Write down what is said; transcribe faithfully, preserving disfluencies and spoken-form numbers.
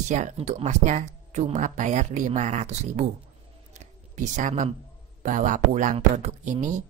Untuk masnya cuma bayar lima ratus ribu. Bisa membawa pulang produk ini.